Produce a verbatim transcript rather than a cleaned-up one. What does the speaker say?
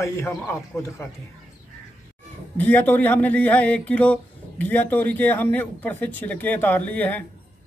आइए हम आपको दिखाते हैं। घिया तोरी हमने ली है एक किलो। घिया तोरी के हमने ऊपर से छिलके उतार लिए हैं।